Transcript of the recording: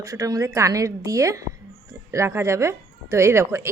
বাক্সটার মধ্যে কানের দিয়ে রাখা যাবে। তো এই দেখো।